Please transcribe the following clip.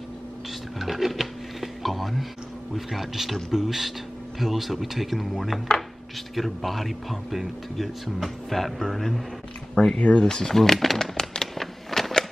Just about gone. We've got just our boost pills that we take in the morning just to get our body pumping, to get some fat burning. Right here, this is where we keep.